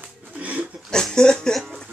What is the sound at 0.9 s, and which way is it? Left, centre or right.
Speech, centre.